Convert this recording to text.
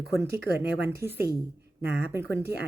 คนที่เกิดในวันที่ 4 นะ เป็นคนที่อาจ